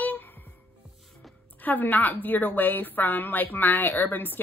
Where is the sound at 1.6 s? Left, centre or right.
Left.